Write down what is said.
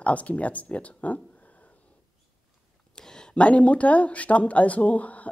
Ausgemerzt wird. Meine Mutter stammt also